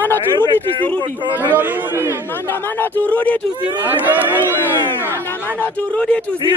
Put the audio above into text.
Turudi tusirudi? Maandamano turudi tusirudi? Maandamano turudi tusirudi?